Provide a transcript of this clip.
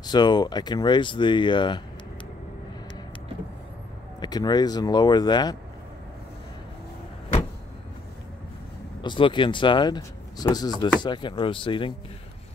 So I can raise and lower that. Let's look inside. So this is the second row seating.